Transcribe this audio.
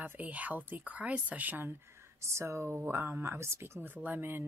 A healthy cry session. So I was speaking with Lemon.